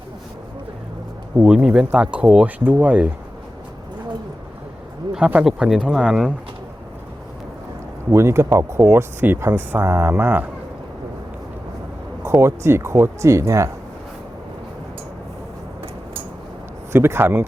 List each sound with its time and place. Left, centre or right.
1.4 s speech: centre
5.5 s speech: centre
8.1 s speech: right
12.2 s speech: right
16.9 s speech: right